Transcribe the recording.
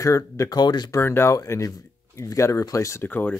decoder's burned out and you've got to replace the decoder.